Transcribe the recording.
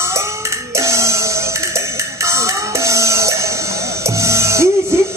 ಈ.